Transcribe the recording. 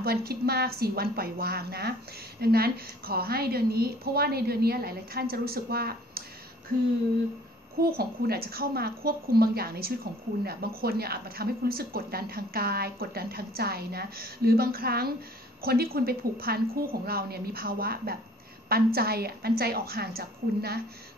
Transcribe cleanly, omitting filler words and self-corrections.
วันคิดมาก 4 วันปล่อยวางนะ ดังนั้นขอให้เดือนนี้ เพราะว่าในเดือนนี้หลาย ๆ ท่านจะรู้สึกว่า คือคู่ของคุณอาจจะเข้ามาควบคุมบางอย่างในชีวิตของคุณน่ะบางคนเนี่ยอาจมาทำให้คุณรู้สึกกดดันทางกาย กดดันทางใจนะ หรือบางครั้งคนที่คุณไปผูกพันคู่ของเราเนี่ยมีภาวะแบบปันใจอ่ะปันใจออกห่างจากคุณนะ